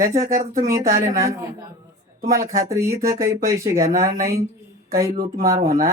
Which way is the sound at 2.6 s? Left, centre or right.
Centre.